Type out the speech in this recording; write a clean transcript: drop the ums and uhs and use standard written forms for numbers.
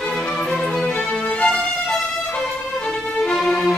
(no speech)